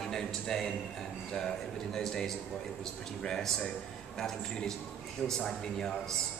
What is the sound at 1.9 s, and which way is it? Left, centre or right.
A man's voice, centre.